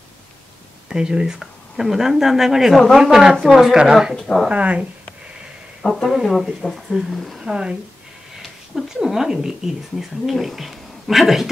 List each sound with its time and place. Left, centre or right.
0.9 s speech: centre
3.7 s speech: centre
4.2 s speech: centre
4.5 s speech: right
5.8 s speech: centre
7.3 s speech: centre